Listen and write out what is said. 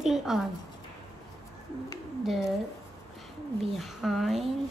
On the behind.